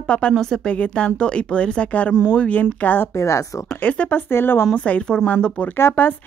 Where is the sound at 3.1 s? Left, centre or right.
Left.